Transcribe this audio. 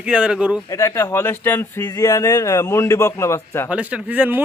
কি জাতের গরু? এটা একটা হলস্টাইন ফ্রিজিয়ানের মুন্ডি বকনা বাচ্চা। Holstein Friesian.